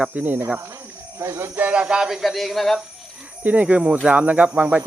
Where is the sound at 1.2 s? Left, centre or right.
Right.